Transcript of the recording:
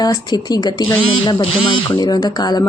ಸ್ಥಿತಿ ಗತಿಗಳನ್ನೆಲ್ಲ ಬದ್ಧ ಮಾಡಿಕೊಂಡಿರುವಂಥ ಕಾಲಮ.